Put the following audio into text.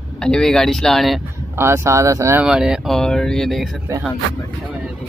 अली भाई गाड़ी चला रहे हैं, आज साथ हसन है हमारे, और ये देख सकते हैं हम लोग बैठे हुए हैं।